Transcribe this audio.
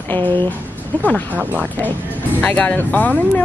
I think I want a hot latte. I got an almond milk.